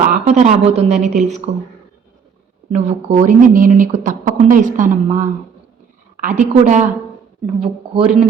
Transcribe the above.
ఆపద రాబోతుందని తెలుసుకో. నువ్వు కోరింది నేను నీకు తప్పకుండా ఇస్తానమ్మా. అది కూడా నువ్వు కోరిన.